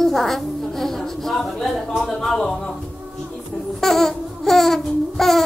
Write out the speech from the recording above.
Baba gleda pa onda malo ono, škicnem.